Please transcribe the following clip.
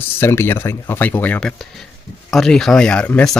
7 पे गया था, 5 होगा यहाँ पे। अरे हाँ यार, मैं।